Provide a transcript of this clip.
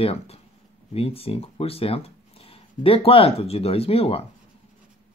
25% de quanto? De 2.000, ó.